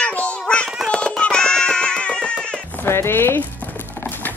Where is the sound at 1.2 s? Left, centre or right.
Centre.